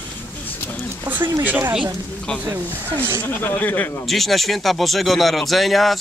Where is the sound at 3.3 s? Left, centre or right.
Left.